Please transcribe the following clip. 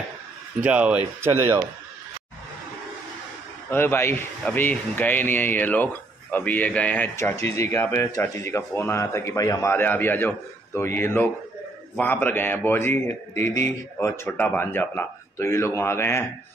जाओ भाई चले जाओ। अरे भाई अभी गए नहीं हैं ये लोग, अभी ये गए हैं चाची जी के यहाँ पे। चाची जी का फ़ोन आया था कि भाई हमारे यहाँ भी आ जाओ, तो ये लोग वहाँ पर गए हैं, बौजी दीदी और छोटा भांजा अपना, तो ये लोग वहाँ गए हैं।